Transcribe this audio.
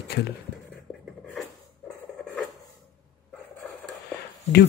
Due